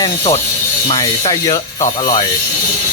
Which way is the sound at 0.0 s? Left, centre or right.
Centre.